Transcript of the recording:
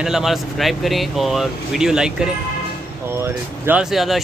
Channel हमारा subscribe करें और वीडियो लाइक करें और ज़्यादा से ज़्यादा।